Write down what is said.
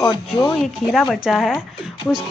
और जो ये खीरा बचा है उसको।